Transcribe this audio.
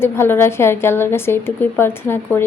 ভালো রাখে আর কি, আল্লাহর কাছে এইটুকুই প্রার্থনা করি।